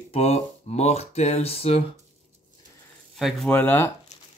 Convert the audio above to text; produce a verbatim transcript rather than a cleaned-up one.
Pas mortel, ça. Fait que voilà.